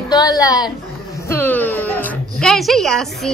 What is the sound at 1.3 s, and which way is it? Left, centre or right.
Music, centre.